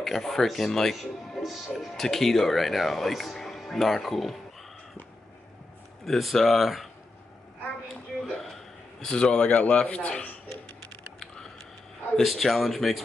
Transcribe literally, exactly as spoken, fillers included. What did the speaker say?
A freaking like taquito right now. Like, not cool. This uh, this is all I got left. This challenge makes